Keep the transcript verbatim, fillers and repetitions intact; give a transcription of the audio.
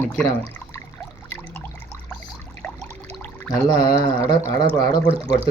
நிற்கிறான். நல்லா அட அட அடப்படுத்து படுத்து.